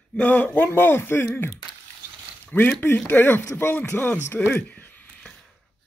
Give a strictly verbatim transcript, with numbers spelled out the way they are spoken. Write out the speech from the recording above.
Now, one more thing. We it being day after Valentine's Day,